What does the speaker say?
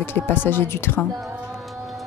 Avec les passagers du train.